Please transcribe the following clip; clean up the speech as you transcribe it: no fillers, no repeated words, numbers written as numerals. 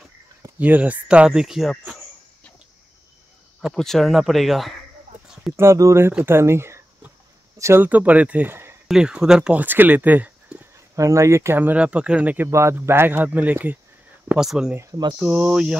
ये रास्ता देखिए आप, आपको चढ़ना पड़ेगा। कितना दूर है पता नहीं, चल तो पड़े थे, चलिए उधर पहुंच के लेते, वरना ये कैमरा पकड़ने के बाद बैग हाथ में लेके पॉसिबल नहीं। तो यहाँ।